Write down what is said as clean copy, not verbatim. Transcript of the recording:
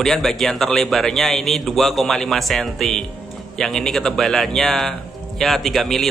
Kemudian bagian terlebarnya ini 2,5 cm. Yang ini ketebalannya ya 3 mili.